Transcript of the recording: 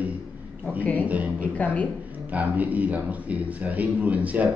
Y también, pues, Y cambie. Cambie y digamos que se deje influenciar.